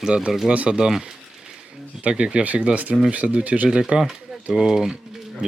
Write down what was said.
Да, Даркглас Адам. Так як я завжди стремився до тяжеляка, то